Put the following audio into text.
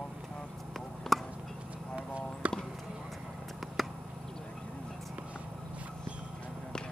High volley.